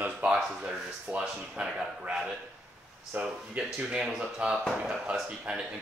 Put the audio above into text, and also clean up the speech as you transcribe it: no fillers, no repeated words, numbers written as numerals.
Those boxes that are just flush and you kind of got to grab it. So you get two handles up top. You have Huskee kind of